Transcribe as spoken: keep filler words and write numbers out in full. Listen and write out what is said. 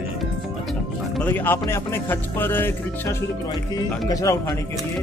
अच्छा, मतलब कि आपने अपने खर्च पर एक रिक्शा शुरू करवाई थी कचरा उठाने के लिए।